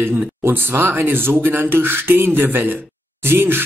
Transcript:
Und zwar eine sogenannte stehende Welle. Sie